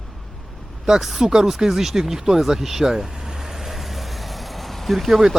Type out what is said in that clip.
Так, сука, русскоязычных ніхто не захищає. Тільки ви так.